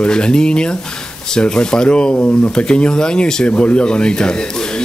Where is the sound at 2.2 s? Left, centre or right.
Left.